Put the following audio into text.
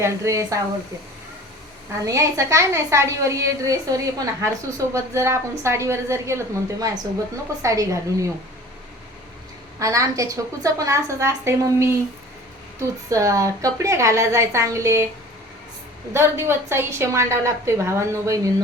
Dress आवडते. आणि यायचं काय नाही, साडीवर ये, ड्रेसवर ये, पण हरसूसोबत जर आपण साडीवर जर गेलो तर म्हणतोय माझ्यासोबत नको साडी घालून येऊ. आणि आमच्या छोकूचं पण असंच असतंय, मम्मी तूच कपडे घाला जाय चांगले. दर दिवसचा इशे मांडावा लागतोय भावांनो बहिणींनो.